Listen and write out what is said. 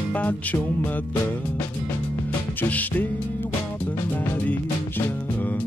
About your mother. Just stay while the night is young.